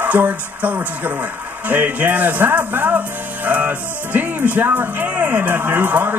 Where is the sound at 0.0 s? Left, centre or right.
Right.